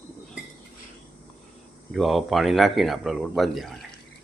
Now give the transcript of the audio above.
જો આવો પાણી નાખીને આપણે લોટ બાંધી દેવાનો.